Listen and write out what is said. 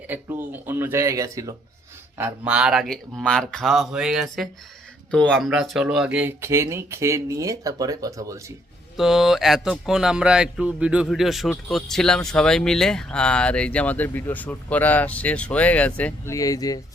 একটু অন্য জায়গায় গেছিল, আর মার আগে মার খাওয়া হয়ে গেছে। তো আমরা চলো আগে খেয়ে নিই, খেয়ে নিয়ে তারপরে কথা বলছি। তো এতক্ষণ আমরা একটু video video shoot করছিলাম সবাই মিলে, আর এই যে আমাদের ভিডিও শ্যুট করা শেষ হয়ে গেছে। এই যে।